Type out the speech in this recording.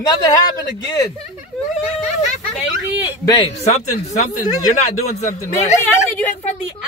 Nothing happened again. Baby. Babe, something, you're not doing something right. Maybe we have to do it from the